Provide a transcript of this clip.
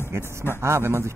Jetzt ist mal, wenn man sich